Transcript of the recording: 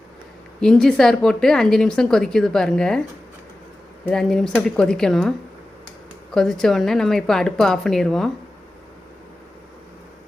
இஞ்சி சாறு போட்டு 5 நிமிஷம் கொதிக்குது பாருங்கள். இது 5 நிமிஷம் அப்படி கொதிக்கணும். கொதித்த உடனே நம்ம இப்போ அடுப்பை ஆஃப் பண்ணிடுவோம்.